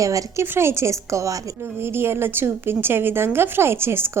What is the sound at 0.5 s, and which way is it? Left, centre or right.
Speech, right.